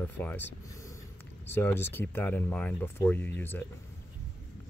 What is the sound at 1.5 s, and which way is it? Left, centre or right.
Speech, centre.